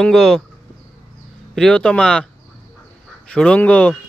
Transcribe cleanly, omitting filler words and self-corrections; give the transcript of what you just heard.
সুড়ঙ্গ, প্রিয়তমা, সুড়ঙ্গ।